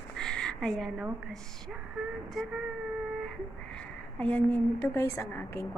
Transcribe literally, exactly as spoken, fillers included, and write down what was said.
Ayan o, kasya. Charan! Ayan yun ito guys ang aking